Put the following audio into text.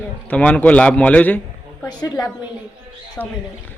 તમારો કોઈ લાભ મળ્યો છે? કશું જ લાભ મળ્યો નહીં 6 મહિના.